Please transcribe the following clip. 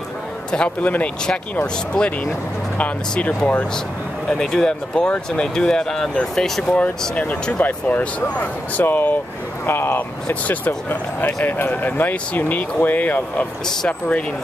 To help eliminate checking or splitting on the cedar boards. And they do that on the boards, and they do that on their fascia boards and their 2x4s. So it's just a nice, unique way of separating.